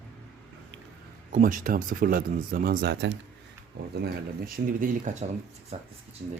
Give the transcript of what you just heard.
Kumaşı tam sıfırladığınız zaman zaten oradan ayarlanıyor. Şimdi bir de ilik açalım zikzak disk içinde.